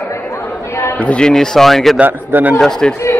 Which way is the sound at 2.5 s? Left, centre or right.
Centre.